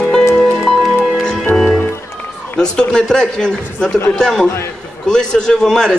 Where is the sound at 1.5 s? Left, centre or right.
Centre.